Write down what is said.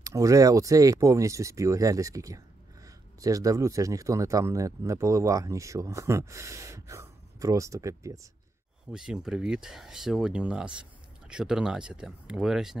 Уже оце їх повністю спіло, гляньте скільки. Це ж давлю, це ж ніхто не там не поливав нічого. Просто капець. Усім привіт. Сьогодні у нас 14 вересня.